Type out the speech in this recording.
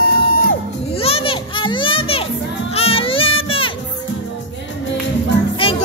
Love it. I love it. I love it. And